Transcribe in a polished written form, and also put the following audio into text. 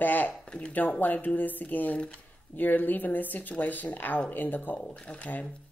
Back. You don't want to do this again. You're leaving this situation out in the cold, okay?